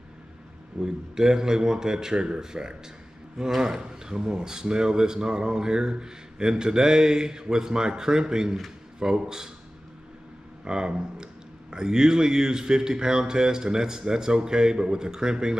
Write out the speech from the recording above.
We definitely want that trigger effect. All right, I'm gonna snail this knot on here. And today with my crimping, folks, I usually use 50-pound test, and that's okay, but with the crimping,